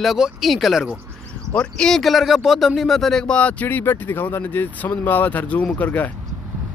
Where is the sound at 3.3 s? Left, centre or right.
Left.